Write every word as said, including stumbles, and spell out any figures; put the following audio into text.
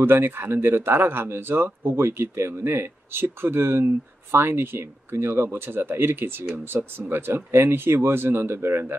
로단이 가는 대로 따라가면서 보고 있기 때문에 she couldn't find him. 그녀가 못 찾았다. 이렇게 지금 썼은 거죠. And he wasn't on the veranda.